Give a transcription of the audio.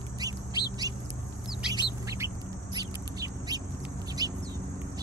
(no speech)